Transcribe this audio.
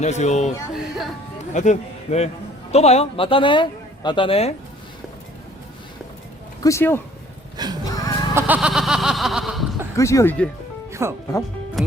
안녕하세요. 하여튼 네. 또 봐요. またね. またね. 끝이요. 끝이요 이게. 형. 어?